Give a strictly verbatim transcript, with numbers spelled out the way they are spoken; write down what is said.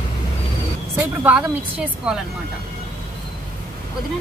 So ఇప్పుడు బాగా mix చేసుకోవాలన్నమాట. వదిన.